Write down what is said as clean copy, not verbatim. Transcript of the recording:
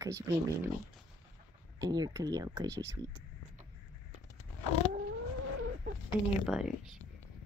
Because you're being mean to me. And you're Cleo, because you're sweet. And you're Butters.